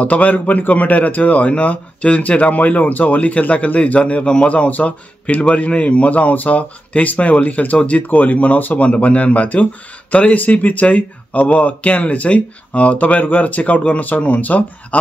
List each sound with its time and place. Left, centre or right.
0.0 s speech: left